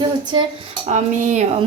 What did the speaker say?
হচ্ছে আমি।